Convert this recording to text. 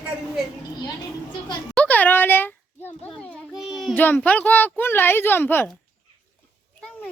શું કરો લે? જોમફળ કો કોણ લાવી જોમફળ?